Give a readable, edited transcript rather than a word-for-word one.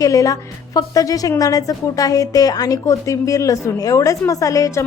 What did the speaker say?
केलेला. फक्त जे शेंगदाण्याचं कूट आहे ते आणि कोथिंबीर, लसूण एवढेच मसाले.